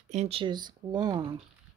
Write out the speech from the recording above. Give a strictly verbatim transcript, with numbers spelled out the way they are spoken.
inches long.